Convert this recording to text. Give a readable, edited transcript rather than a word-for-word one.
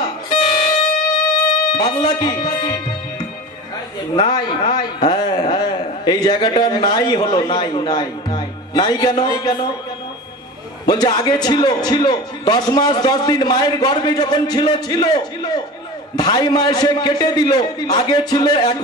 বাংলা কি নাই? হ্যাঁ, এই জায়গাটা নাই হলো, নাই নাই নাই কেন? কেন বলছে আগে ছিল, ছিল 10 মাস 10 দিন মায়ের গর্ভে যখন ছিল ছিল, ধাই মা এসে কেটে দিল, আগে ছিল এখন।